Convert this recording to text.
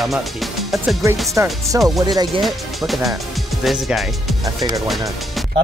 I'm not picky. That's a great start. So what did I get? Look at that. This guy. I figured why not.